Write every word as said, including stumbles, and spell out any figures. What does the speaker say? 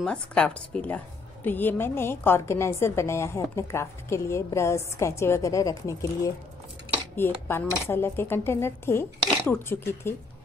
Crafts villa. तो ये मैंने एक ऑर्गेनाइज़र बनाया है अपने क्राफ्ट के लिए, ब्रश, कैंची वगैरह रखने के लिए। ये एक पान मसाला के कंटेनर थी, टूट चुकी थी।